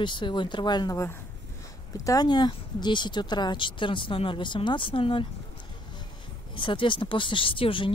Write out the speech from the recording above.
Своего интервального питания 10 утра, 14:00, 18:00. И, соответственно, после 6 уже